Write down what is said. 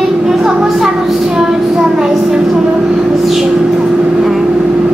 Nunca gostava do Senhor dos Anéis, sempre quando eu assistia.